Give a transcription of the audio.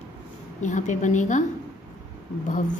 यहाँ पे बनेगा भव्य।